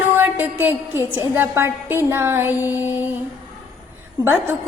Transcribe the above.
అటుకెక్కి చెదపట్టినాయి. బతుకు.